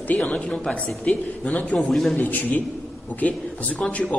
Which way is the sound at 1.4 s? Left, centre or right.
Left.